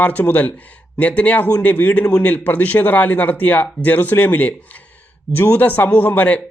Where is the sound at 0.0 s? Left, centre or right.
Left.